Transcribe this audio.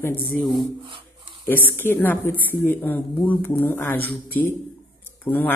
Pwent 0. Èske n ap retire yon boul pou nou ajoute, pou nou.